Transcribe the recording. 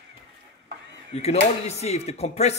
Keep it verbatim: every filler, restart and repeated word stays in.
You can already see if the compressor